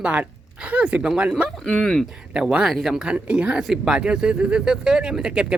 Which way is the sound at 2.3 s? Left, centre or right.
Centre.